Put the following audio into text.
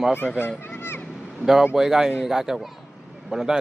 Maa fɛn fɛn bɛɛ ka bɔ i k'a ɲini i k'a kɛ quoi. Balontan.